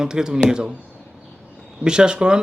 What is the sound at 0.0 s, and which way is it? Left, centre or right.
Speech, centre.